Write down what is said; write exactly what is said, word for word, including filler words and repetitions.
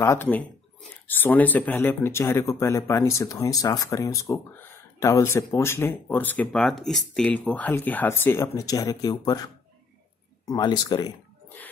रात में सोने से पहले अपने चेहरे को पहले पानी से धोएं, साफ करें, उसको टॉवल से पोंछ लें और उसके बाद इस तेल को हल्के हाथ से अपने चेहरे के ऊपर मालिश करें।